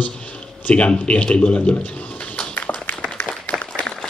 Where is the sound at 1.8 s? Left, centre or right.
Left.